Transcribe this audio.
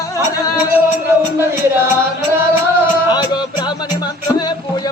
అది పూజ మంత్రం ఉన్నదిరా అన్నలారా. ఆగో బ్రాహ్మణి మంత్రమే పూజ.